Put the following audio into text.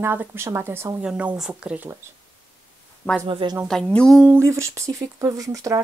Nada que me chama a atenção e eu não o vou querer ler. Mais uma vez, não tenho nenhum livro específico para vos mostrar.